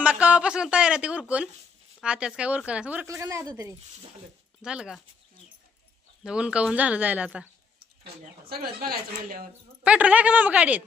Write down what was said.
मग कवापासून तयार आहे ते उरकून. आत्याच काय उरकण उरकलं का नाही आता तरी? झालं का? ऊन का ऊन झालं जायला आता. सगळंच बघायचं म्हणल्यावर. पेट्रोल आहे का मामा गाडीत?